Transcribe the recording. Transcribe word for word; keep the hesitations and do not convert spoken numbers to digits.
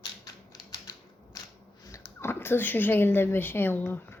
Artık şu şekilde bir şey olur.